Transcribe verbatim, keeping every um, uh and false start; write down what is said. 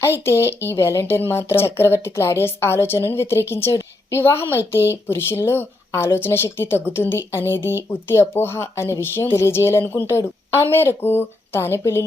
అయితే ఈ వ్యాలంటైన్ మాత్రం చక్రవర్తి క్లాడియస్ ఆలోచనను వ్యతిరేకించాడు. వివాహం అయితే పురుషుల్లో ఆలోచన శక్తి తగ్గుతుంది అనేది ఉత్తి అపోహ అనే విషయం తెలియజేయాలనుకుంటాడు. ఆ మేరకు తానే పెళ్లి.